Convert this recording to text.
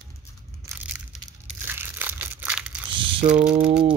So.